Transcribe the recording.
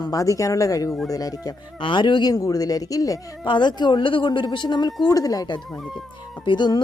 സമ്പാദിക്കാനുള്ള കഴിവ് കൂടുതലായിരിക്കാം, ആരോഗ്യം കൂടുതലായിരിക്കും, ഇല്ലേ? അപ്പം അതൊക്കെ ഉള്ളത് കൊണ്ട് ഒരു പക്ഷെ നമ്മൾ കൂടുതലായിട്ട് അധ്വാനിക്കും. അപ്പോൾ ഇതൊന്നും